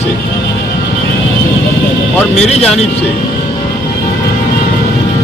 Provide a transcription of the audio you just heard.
और मेरी जानिब से।